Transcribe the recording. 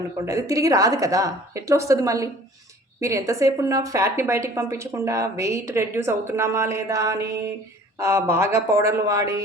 అనుకోండి, అది తిరిగి రాదు కదా, ఎట్లా వస్తుంది మళ్ళీ? మీరు ఎంతసేపు ఉన్న ఫ్యాట్ని బయటికి పంపించకుండా వెయిట్ రెడ్యూస్ అవుతున్నామా లేదా అని బాగా పౌడర్లు వాడి.